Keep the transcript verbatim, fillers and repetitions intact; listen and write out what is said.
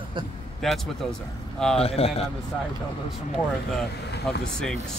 That's what those are. Uh, and then on the side, though, those are more of the of the sinks.